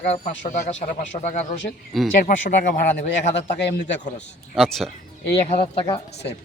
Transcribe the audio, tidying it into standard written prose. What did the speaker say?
500 টাকা, 550 টাকার রসিদ, 400-500 টাকা ভাড়া নেবে, 1000 টাকা এমনিতে খরচ। আচ্ছা। এই 1000 টাকা সেভ।